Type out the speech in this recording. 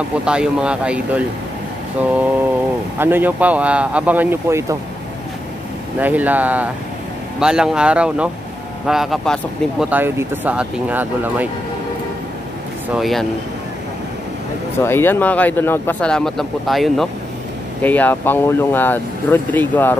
Po tayo mga ka-idol. So ano nyo pa, abangan nyo po ito. Dahil balang araw, no, makakapasok din po tayo dito sa ating Dolomite. So ayan. So ayan mga ka-idol, magpasalamat lang po tayo, no, kay Pangulong Rodrigo.